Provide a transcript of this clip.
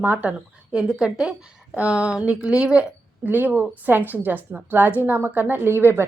మాట అనుకో. ఎందుకంటే నీకు లీవ్ శాంక్షన్ చేస్తున్నాను, రాజీనామా కన్నా లీవే బెటర్.